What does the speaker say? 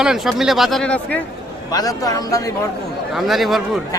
বলেন সব মিলে বাজারের আজকে? বাজার তো আমদানি ভরপুর। আমদানি ভরপুর।